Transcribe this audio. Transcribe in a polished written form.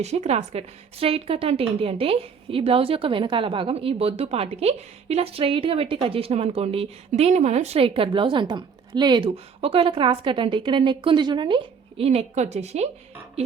Cross cut. Straight cut అంటే ఏంటి అంటే ఈ బ్లౌజ్ యొక్క వెనకాల భాగం ఈ బొద్దు పాటికి ఇలా స్ట్రైట్గా పెట్టి కట్ చేసినాం అనుకోండి, దీన్ని మనం straight cut blouse అంటాం. లేదు ఒకవేళ క్రాస్ కట్ అంటే ఇక్కడ నెక్ ఉంది చూడండి, ఈ నెక్ వచ్చేసి ఈ